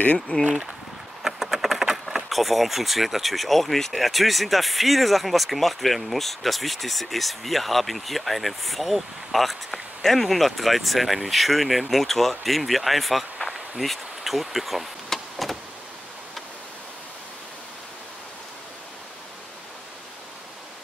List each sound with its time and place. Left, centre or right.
0.3 s speech: left
1.2 s a sound: centre
2.2 s speech: centre
15.0 s vehicle: centre